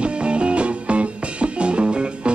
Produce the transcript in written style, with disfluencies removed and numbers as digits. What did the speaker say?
(no speech)